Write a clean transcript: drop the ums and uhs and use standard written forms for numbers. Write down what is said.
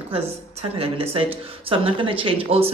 Because thanda kabi le scent, so I'm not gonna change. Also.